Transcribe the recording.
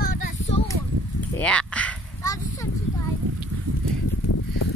Der er sol. Ja. Der er det sindssygt dejligt.